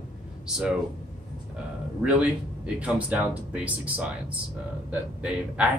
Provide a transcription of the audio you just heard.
So really, it comes down to basic science that they've